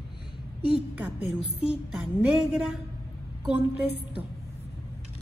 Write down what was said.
Y Caperucita Negra contestó.